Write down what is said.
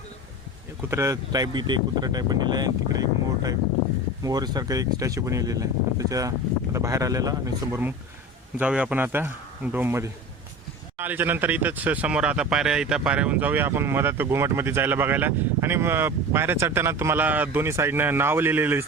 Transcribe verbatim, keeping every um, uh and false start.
कुत्रा टाईप, इथे एक कुत्रा टाईप बनलेला आहे आणि तिकडे एक मोर टाईप, मोरसारखं एक स्टॅच्यू बनवलेला आहे. त्याच्या आता बाहेर आलेला आणि समोर मग जाऊया आपण आता डोममध्ये. आल्याच्या नंतर इथंच समोर आता पायऱ्या, इथं पायऱ्याहून जाऊया आपण मधात घुमटमध्ये जायला बघायला. आणि अं, पायऱ्या चढताना तुम्हाला दोन्ही साईडनं नाव लिहिलेले.